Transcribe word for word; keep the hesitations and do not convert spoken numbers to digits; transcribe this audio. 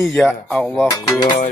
Ya Allah, Gus.